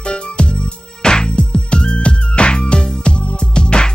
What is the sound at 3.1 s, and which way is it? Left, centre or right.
Music, left.